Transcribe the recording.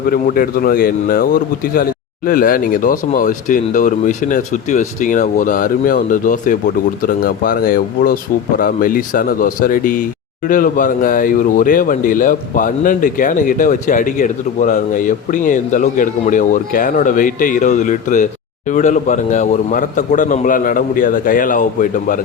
பெரிய மூட்டை எடுத்துன்னு என்ன ஒரு புத்திசாலி. இல்லை, நீங்கள் தோசை மாவு வச்சுட்டு இந்த ஒரு மிஷினை சுற்றி வச்சிட்டிங்கன்னா போதும், அருமையாக வந்து தோசையை போட்டு கொடுத்துருங்க. பாருங்கள் எவ்வளோ சூப்பராக மெலிசான தோசை ரெடி. வீடியோவில் பாருங்கள், இவர் ஒரே வண்டியில் 12 கேனு கிட்ட வச்சு அடுக்கி எடுத்துகிட்டு போகிறாருங்க. எப்படிங்க இந்த அளவுக்கு எடுக்க முடியும்? ஒரு கேனோட வெயிட்டே 20 லிட்ரு. வீடியோவில் பாருங்கள், ஒரு மரத்தை கூட நம்மளால் நட முடியாத கையால் ஆக போயிட்டோம் பாருங்க.